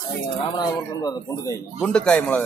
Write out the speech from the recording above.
ராமநாதபுரத்துலேருந்து வருது குண்டுக்காய். குண்டுக்காய் மிளகு.